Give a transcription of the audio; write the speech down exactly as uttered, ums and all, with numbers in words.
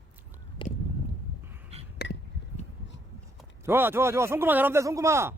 좋아, 좋아, 좋아. 송구만 잘하면 돼, 송구만.